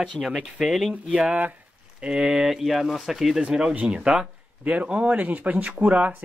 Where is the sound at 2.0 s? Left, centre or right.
Centre.